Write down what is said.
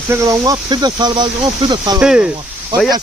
से कराऊंगा, फिर 10 साल बाद कराऊंगा, फिर 10 साल बाद कराऊंगा। भैया।